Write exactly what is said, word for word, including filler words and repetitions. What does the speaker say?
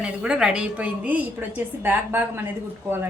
అనేది కూడా రెడీ అయిపోయింది. ఇప్పుడు వచ్చేసి బ్యాక్ భాగం అనేది కుట్టుకోవాలి.